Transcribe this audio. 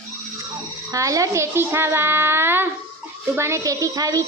હાલો ટેટી ખાવા. તુબાને ટેટી ખાવી.